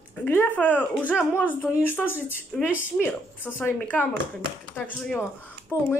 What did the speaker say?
Грефа уже может уничтожить весь мир со своими камушками. Также у него полный.